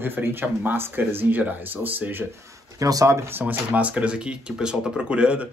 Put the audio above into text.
Referente a máscaras em gerais, ou seja, pra quem não sabe, são essas máscaras aqui que o pessoal tá procurando.